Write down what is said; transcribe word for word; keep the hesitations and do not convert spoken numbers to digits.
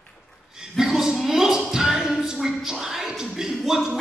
Because most times we try to be what we